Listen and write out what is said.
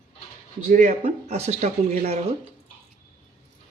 जिरे आपण असंच टाकून घेणार आहोत.